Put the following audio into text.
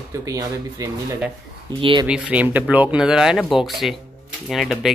सकते हो कि यहाँ पे भी फ्रेम नहीं लगा है, ये अभी फ्रेम ब्लॉक नज़र आया ना बॉक्स से, यानी डब्बे।